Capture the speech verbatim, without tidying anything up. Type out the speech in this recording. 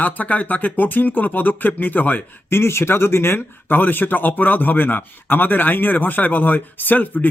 থাকায় তাকে কঠিন কোনো পদক্ষেপ নিতে হয়, তিনি সেটা যদি নেন তাহলে সেটা অপরাধ হবে না। আমাদের আইনের ভাষায় বলা হয় সেলফ।